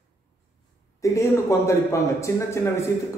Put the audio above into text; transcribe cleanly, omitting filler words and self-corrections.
திடீர்னு கொந்தளிப்பாங்க. சின்ன சின்ன விஷயத்துக்கு.